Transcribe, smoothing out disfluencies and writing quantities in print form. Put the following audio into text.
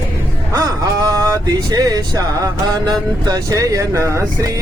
Adisesha Anantha Shayana Shri.